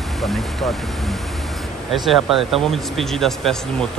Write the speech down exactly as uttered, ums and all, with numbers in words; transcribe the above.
Equipamento top aqui. É isso aí, rapaziada. Então vou me despedir das peças do motor.